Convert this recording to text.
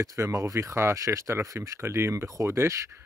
ומרוויחה 6,000 שקלים בחודש.